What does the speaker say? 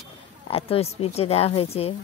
এত স্পিডে দেওয়া হয়েছে।